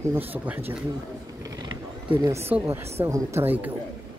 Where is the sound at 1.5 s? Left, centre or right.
Right.